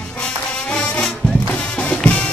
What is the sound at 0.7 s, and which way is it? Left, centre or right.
Music, centre.